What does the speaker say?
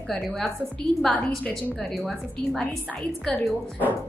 कर रहे हो या 15 बारी स्ट्रेचिंग कर रहे हो या 15 बारी साइड्स कर रहे हो।